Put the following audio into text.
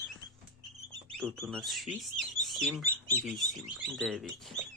Тут у нас 6, 7, 8, 9.